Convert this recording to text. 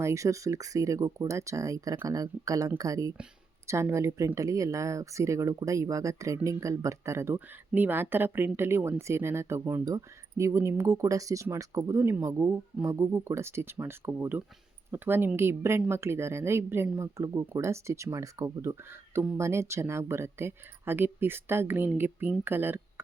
Mysuru silk ಸೀರೆಗೂ ಕೂಡ ಈ ಥರ ಕಲಂಕಾರಿ ಚಾಂದ್ವಾಲಿ ಪ್ರಿಂಟಲ್ಲಿ ಎಲ್ಲ ಸೀರೆಗಳು ಕೂಡ ಇವಾಗ ಟ್ರೆಂಡಿಂಗಲ್ಲಿ ಬರ್ತಾ ಇರೋದು. ನೀವು ಆ ಥರ ಪ್ರಿಂಟಲ್ಲಿ ಒಂದು ಸೀರೆನ ತಗೊಂಡು ನೀವು ನಿಮಗೂ ಕೂಡ ಸ್ಟಿಚ್ ಮಾಡಿಸ್ಕೋಬೋದು, ನಿಮ್ಮ ಮಗುಗೂ ಕೂಡ ಸ್ಟಿಚ್ ಮಾಡಿಸ್ಕೋಬೋದು. ಅಥವಾ ನಿಮಗೆ ಇಬ್ಬರು ಹೆಣ್ಮಕ್ಳಿದ್ದಾರೆ ಅಂದರೆ ಇಬ್ಬರು ಹೆಣ್ಮಕ್ಳಿಗೂ ಕೂಡ ಸ್ಟಿಚ್ ಮಾಡಿಸ್ಕೋಬೋದು. ತುಂಬಾ ಚೆನ್ನಾಗಿ ಬರುತ್ತೆ. ಹಾಗೆ ಪಿಸ್ತಾ ಗ್ರೀನ್ಗೆ ಪಿಂಕ್ ಕಲರ್.